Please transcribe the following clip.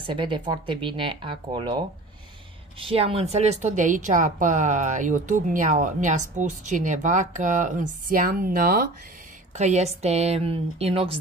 Se vede foarte bine acolo. Și am înțeles tot de aici pe YouTube, mi-a spus cineva că înseamnă că este inox.